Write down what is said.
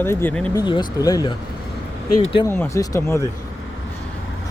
દઈ દઈએ ને એની બીજી વસ્તુ લઈ લો, એવી ટેમોમાં સિસ્ટમ હતી.